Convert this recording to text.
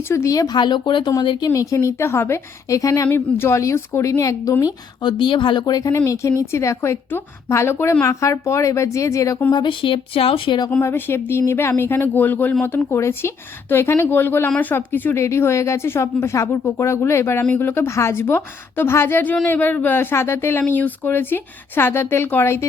কিছু দিয়ে ভালো করে তোমাদেরকে মেখে নিতে হবে। এখানে আমি জল ইউজ করিনি একদমই, ও দিয়ে ভালো করে এখানে মেখে নিচ্ছি। দেখো একটু ভালো করে মাখার পর এবার যে যেরকমভাবে শেপ চাও সেরকমভাবে শেপ দিয়ে নেবে। আমি এখানে গোল গোল মতন করেছি। তো এখানে গোল গোল আমার সব কিছু রেডি হয়ে গেছে, সব সাবুর পকোড়াগুলো। এবার আমি এগুলোকে ভাজবো। তো ভাজার জন্য এবার সাদা তেল আমি ইউজ করেছি। সাদা তেল কড়াইতে।